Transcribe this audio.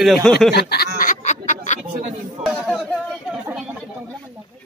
Hello.